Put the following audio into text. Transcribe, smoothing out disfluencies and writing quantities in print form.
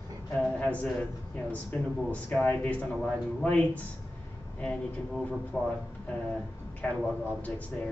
Has a, you know, spinnable sky based on a Leiden light, and you can overplot catalog objects there.